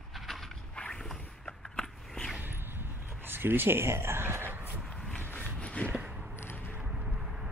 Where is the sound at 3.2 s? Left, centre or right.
Right.